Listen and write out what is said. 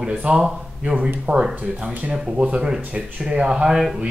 그래서 your report, 당신의 보고서를 제출해야 할.